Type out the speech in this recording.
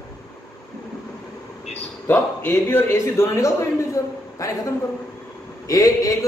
तो अब A B और ए सी दोनों निकालो इंडिविजुअल, कहानी खत्म करो। ए ए।